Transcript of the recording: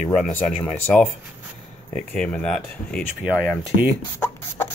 Run this engine myself. It came in that HPI MT.